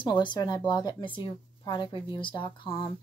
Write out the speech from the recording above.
Melissa and I blog at missyproductreviews.com.